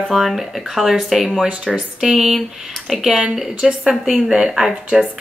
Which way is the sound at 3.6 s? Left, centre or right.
Centre.